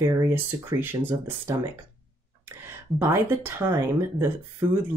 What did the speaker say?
Various secretions of the stomach. By the time the food